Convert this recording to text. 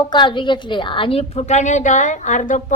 काजू घेतले आणि फुटाणे डाळ अर्ध.